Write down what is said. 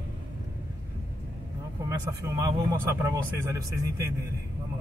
Então começa a filmar, vou mostrar pra vocês ali, pra vocês entenderem. Vamos lá.